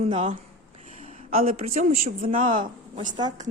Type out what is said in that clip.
Але при цьому, щоб вона ось так.